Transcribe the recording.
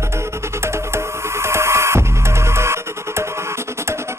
(no speech)